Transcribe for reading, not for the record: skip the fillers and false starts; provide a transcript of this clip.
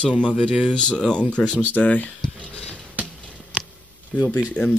Some of my videos on Christmas Day. We'll be